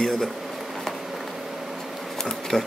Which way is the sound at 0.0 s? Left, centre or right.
Centre.